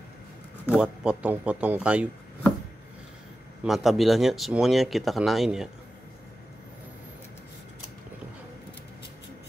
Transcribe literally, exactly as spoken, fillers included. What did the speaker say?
Buat potong-potong kayu. Mata bilahnya semuanya kita kenain ya.